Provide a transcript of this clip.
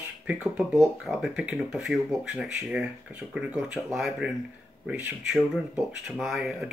Pick up a book. I'll be picking up a few books next year because I'm going to go to the library and read some children's books to my